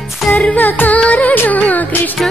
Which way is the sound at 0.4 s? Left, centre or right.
Left.